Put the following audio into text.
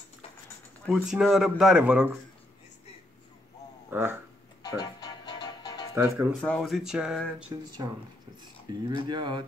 Puțină răbdare, vă rog. Ah, stai. Stați că nu s-a auzit ce ziceam. Stați, imediat.